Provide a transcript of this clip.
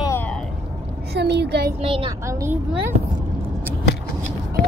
Some of you guys might not believe this.